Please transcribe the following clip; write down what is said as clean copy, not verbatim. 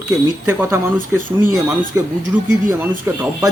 মিথ্যে কথা মানুষকে শুনিয়ে, মানুষকে বুজরুকি দিয়ে, মানুষকে ঢব্বা।